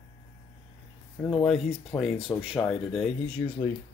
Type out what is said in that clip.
I don't know why he's playing so shy today. He's usually